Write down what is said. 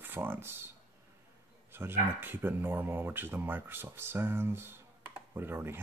Fonts. So I just want to keep it normal, which is the Microsoft Sans, what it already